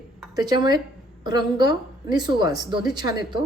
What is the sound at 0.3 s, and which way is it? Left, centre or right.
A man's voice, centre.